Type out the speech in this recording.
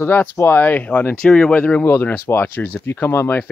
So that's why on Interior Weather and Wilderness Watchers, if you come on my